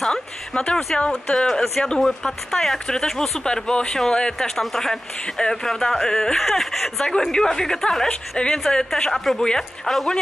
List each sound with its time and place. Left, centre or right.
0.0 s a sound: centre
0.9 s a woman's voice: left
4.6 s speech: centre
5.2 s speech: centre
8.1 s a woman's voice: left